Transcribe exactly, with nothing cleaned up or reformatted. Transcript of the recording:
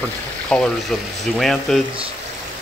Different colors of zoanthids.